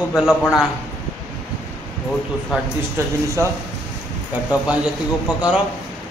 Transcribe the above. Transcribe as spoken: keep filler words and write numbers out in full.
ବେଲପଣା ବହୁତ ସ୍ୱାଦିଷ୍ଟ ଜିନିଷ, ପେଟ ପାଇଁ ଯେତିକି ଉପକାର।